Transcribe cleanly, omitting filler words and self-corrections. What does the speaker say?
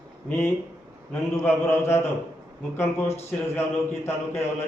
मी नंदू बाबूराव जाधव, मुक्काम पोस्ट शिरसगाव लौकी, तालुका येवला.